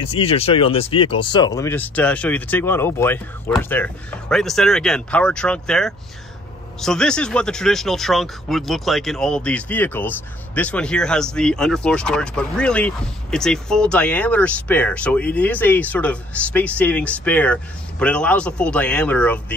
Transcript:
It's easier to show you on this vehicle. So let me just show you the Tiguan. Oh boy, where's there? Right in the center, again, power trunk there. So this is what the traditional trunk would look like in all of these vehicles. This one here has the underfloor storage, but really it's a full diameter spare. So it is a sort of space-saving spare, but it allows the full diameter of